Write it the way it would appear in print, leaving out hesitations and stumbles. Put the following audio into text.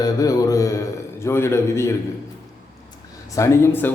ஒரு ஜோதிட விதி இருக்குது. சனியும்